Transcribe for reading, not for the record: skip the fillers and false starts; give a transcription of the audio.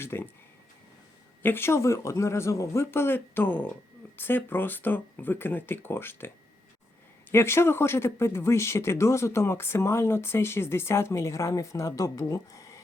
Якщо ви одноразово випили, то це просто викинути кошти. Якщо ви хочете підвищити дозу, то максимально це 60 мг на добу.